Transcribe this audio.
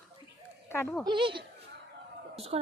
কাটবো।